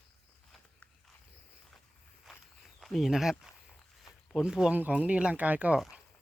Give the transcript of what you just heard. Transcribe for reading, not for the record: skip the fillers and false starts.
นี่นะครับ ผลพวงของนี่ร่างกายก็